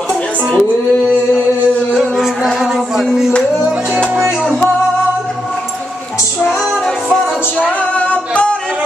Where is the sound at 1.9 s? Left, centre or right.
Centre.